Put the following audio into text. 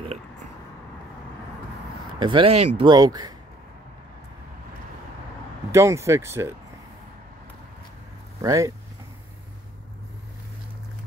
If it ain't broke, don't fix it. Right?